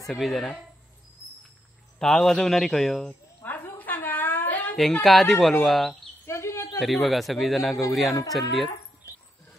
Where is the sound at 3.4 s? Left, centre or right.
Left.